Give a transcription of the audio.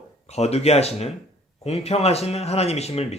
거두게 하시는 공평하신 하나님이심을.